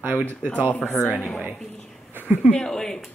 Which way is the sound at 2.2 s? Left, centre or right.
Right.